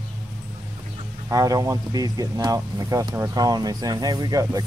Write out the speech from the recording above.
I don't want the bees getting out and the customer calling me saying, hey, we got the